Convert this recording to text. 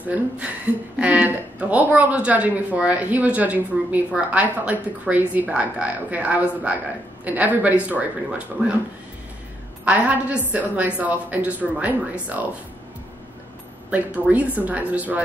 And the whole world was judging me for it. He was judging me for it. I felt like the crazy bad guy, okay? I was the bad guy in everybody's story pretty much but my own. I had to just sit with myself and just remind myself, like breathe sometimes and just realize